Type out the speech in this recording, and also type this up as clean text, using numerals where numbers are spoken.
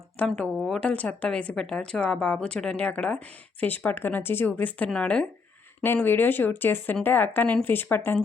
మొత్తం టోటల్ చెత్త వేసి పెట్టారు. సో ఆ బాబు చూడండి, అక్కడ ఫిష్ పట్టుకొని వచ్చి చూపిస్తున్నాడు. నేను వీడియో షూట్ చేస్తుంటే అక్క నేను ఫిష్ పట్టాను.